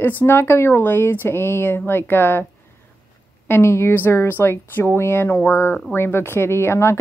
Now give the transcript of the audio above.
It's not gonna be related to any, like, any users like Julian or Rainbow Kitty. I'm not